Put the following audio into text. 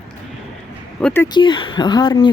Отакі гарні.